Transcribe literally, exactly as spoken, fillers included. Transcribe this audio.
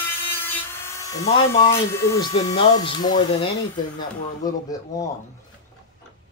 In my mind, it was the nubs more than anything that were a little bit long.